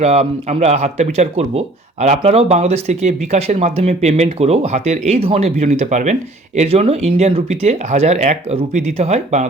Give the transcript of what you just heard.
আমরা হাতটা বিচার করব। আর আপনারাও বাংলাদেশ থেকে বিকাশের মাধ্যমে পেমেন্ট করেও হাতের এই ধরনের ভিডিও নিতে পারবেন। এর জন্য ইন্ডিয়ান রুপিতে 1001 রুপি দিতে হয়।